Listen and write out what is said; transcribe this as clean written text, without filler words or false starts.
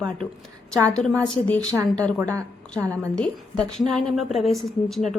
పాటు చాతుర్మాస్య దీక్ష అంటారు కూడా చాలామంది. దక్షిణాయనంలో ప్రవేశించినటువంటి.